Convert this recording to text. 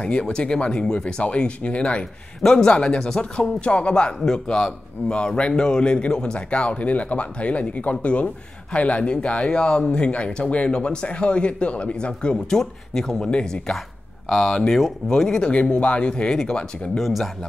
Trải nghiệm ở trên cái màn hình 10,6 inch như thế này. Đơn giản là nhà sản xuất không cho các bạn được render lên cái độ phân giải cao, thế nên là các bạn thấy là những cái con tướng hay là những cái hình ảnh ở trong game nó vẫn sẽ hơi hiện tượng là bị răng cưa một chút, nhưng không vấn đề gì cả. Nếu với những cái tựa game MOBA như thế thì các bạn chỉ cần đơn giản là